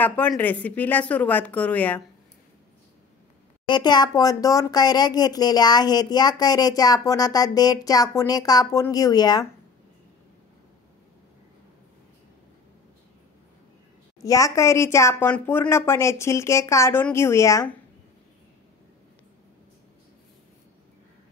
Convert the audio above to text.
आपण रेसिपीला सुरुवात करूया. येथे आपण 2 कैऱ्या घेतलेल्या आहेत. या कैऱ्याच्या आपण आता देठ चाकूने कापून घेऊया. या कैरीचे आपण पूर्णपणे छिलके काढून घेऊया.